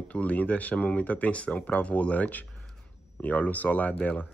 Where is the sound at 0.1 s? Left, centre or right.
Left.